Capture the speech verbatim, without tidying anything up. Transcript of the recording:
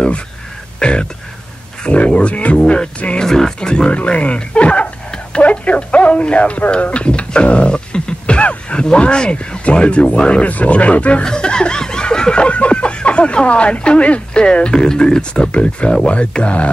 At four two thirteen Mockingbird Lane. What's your phone number? Uh, Why? Why do you want a phone number? Come on, who is this? Indy, it's the big fat white guy.